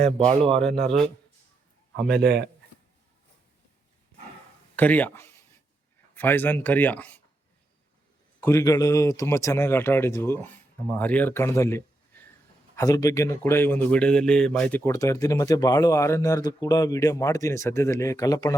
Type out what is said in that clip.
ಬಾಳು RNR, ಆಮೇಲೆ ಕರಿಯ, ಫೈಜಾನ್ ಕರಿಯ ಕುರಿಗಳು ತುಂಬ ಚೆನ್ನಾಗಿ ಆಟ ಆಡಿದ್ವು ನಮ್ಮ ಹರಿಹರ ಕಣದಲ್ಲಿ. ಅದ್ರ ಬಗ್ಗೆನೂ ಕೂಡ ಈ ಒಂದು ವಿಡಿಯೋದಲ್ಲಿ ಮಾಹಿತಿ ಕೊಡ್ತಾ ಇರ್ತೀನಿ. ಮತ್ತು ಬಾಳು RNRದು ಕೂಡ ವಿಡಿಯೋ ಮಾಡ್ತೀನಿ ಸದ್ಯದಲ್ಲಿ. ಕಲ್ಲಪ್ಪಣ್ಣ.